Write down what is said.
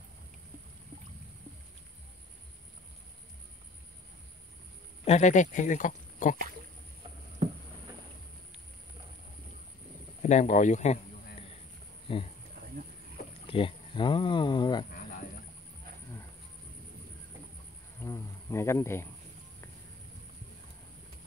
Đây, đây, đây, con. Nó đang bò vô hang. Ừ. Kìa, đó. Ngay cánh đèn.